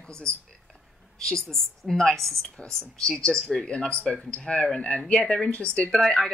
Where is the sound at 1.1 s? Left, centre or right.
Centre.